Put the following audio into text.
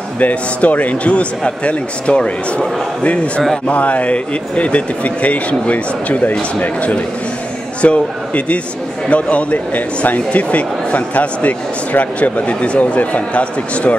The story, and Jews are telling stories. This is my identification with Judaism, actually. So it is not only a scientific, fantastic structure, but it is also a fantastic story.